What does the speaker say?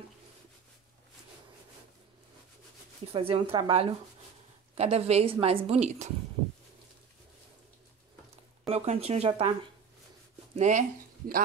E fazer um trabalho cada vez mais bonito. Meu cantinho já tá, né?